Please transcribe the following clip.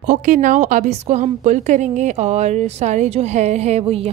Okay, now अब इसको हम पुल करेंगे और सारे जो हेयर है वो।